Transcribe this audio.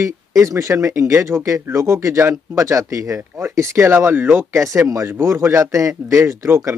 इस मिशन में इंगेज होकर लोगों की जान बचाती है। और इसके अलावा लोग कैसे मजबूर हो जाते हैं देशद्रोह करने।